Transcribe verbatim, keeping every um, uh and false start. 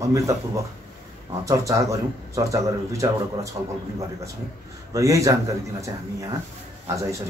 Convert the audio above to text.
गम्भीरतापूर्वक चर्चा गऱ्यौँ। चर्चा गरेर दुई चारवटा कुरा छलफल पनि गरेका छौँ र यही जानकारी दिन चाहिँ हामी यहाँ आज यसरी।